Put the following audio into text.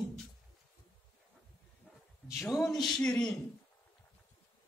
Ҷони ширин.